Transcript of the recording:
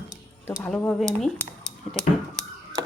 তো ভালোভাবে আমি এটাকে।